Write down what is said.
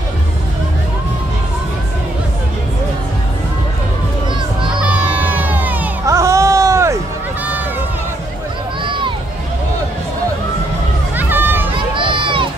Ahoj!